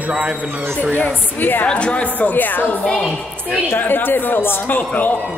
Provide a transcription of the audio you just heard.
Drive another 3 hours. That drive felt so long. That felt so long.